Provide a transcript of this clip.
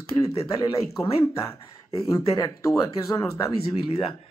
Suscríbete, dale like, comenta, interactúa, que eso nos da visibilidad.